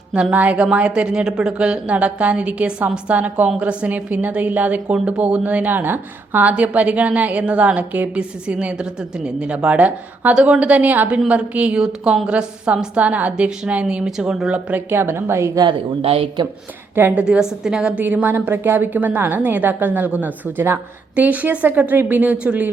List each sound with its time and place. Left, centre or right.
0.1 s a woman's voice: centre
6.4 s a woman's voice: right
11.8 s a woman's voice: centre
14.8 s a woman's voice: right
17.2 s a woman's voice: right
17.6 s a woman's voice: centre
17.9 s a woman's voice: right